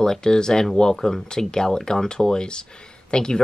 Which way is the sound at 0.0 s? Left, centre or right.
Centre.